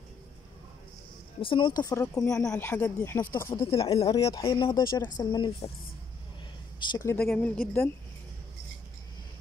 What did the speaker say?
بس أنا قلت افرجكم يعني على الحاجات دي. إحنا في تخفيضات الرياض حي النهضة، شارع سلمان الفارسي. الشكل ده جميل جدا.